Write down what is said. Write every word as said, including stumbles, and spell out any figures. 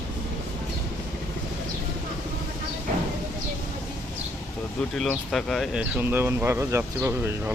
তো দুটি লঞ্চ থাকায় সুন্দরবন বারো যাত্রী পাবে বেশ ভালো।